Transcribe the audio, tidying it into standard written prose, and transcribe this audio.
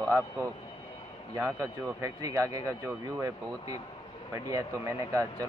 आपको यहाँ का जो फैक्ट्री के आगे का जो व्यू है बहुत ही बढ़िया है। तो मैंने कहा चलो।